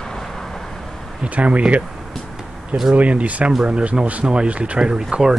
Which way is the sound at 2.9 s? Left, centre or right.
Right.